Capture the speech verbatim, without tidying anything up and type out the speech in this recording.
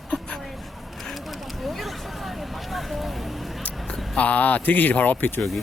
여기로 출근하는 게 빨라서. 아, 대기실이 바로 앞에 있죠, 여기.